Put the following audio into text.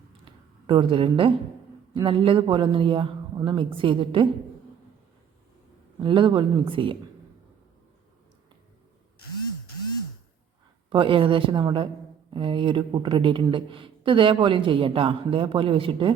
ഇട്ട് കൊടുത്തിട്ടുണ്ട്. നല്ലതുപോലെ ഒന്ന് ചെയ്യുക, ഒന്ന് മിക്സ് ചെയ്തിട്ട് നല്ലതുപോലെ ഒന്ന് മിക്സ് ചെയ്യാം. ഇപ്പോൾ ഏകദേശം നമ്മുടെ ഈ ഒരു കൂട്ട് റെഡി ആയിട്ടുണ്ട്. ഇത് ഇതേപോലെയും ചെയ്യാം കേട്ടോ. ഇതേപോലെ വെച്ചിട്ട്.